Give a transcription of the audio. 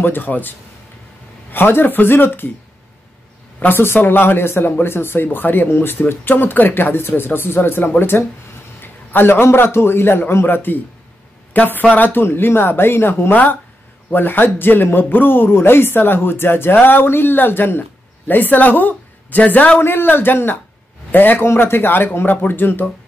হজের ফজিলত কি? রাসূল সাল্লাল্লাহু আলাইহি ওয়াসাল্লাম বলেছেন, সহিহ বুখারী এবং মুসলিমের চমৎকার একটি হাদিস রয়েছে। রাসূল সাল্লাল্লাহু আলাইহি ওয়াসাল্লাম বলেছেন, আল উমরাতু ইলাল উমরাতি কাফফারাতুন লিমা বাইনাহুমা ওয়াল হজ্জুল মাবরুরু লাইসা লাহু জাযাউন ইল্লাল জান্নাহ, লাইসা লাহু জাযাউন ইল্লাল জান্নাহ। এক উমরা থেকে আরেক উমরা পর্যন্ত।